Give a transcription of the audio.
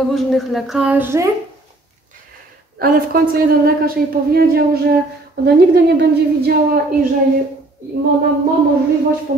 Różnych lekarzy, ale w końcu jeden lekarz jej powiedział, że ona nigdy nie będzie widziała i że ona ma możliwość.